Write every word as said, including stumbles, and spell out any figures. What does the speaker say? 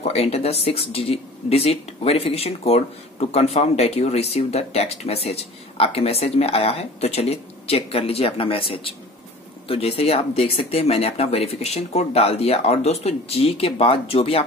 Enter the six digit verification code to confirm that you receive the text message. आपके message में आया है, तो चलिए चेक कर लीजिए अपना मैसेज। तो जैसे ही आप देख सकते हैं मैंने अपना वेरिफिकेशन कोड डाल दिया। और दोस्तों जी के बाद जो भी आप।